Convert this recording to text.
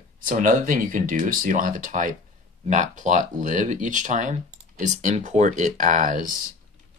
So another thing you can do, so you don't have to type matplotlib each time, is import it as.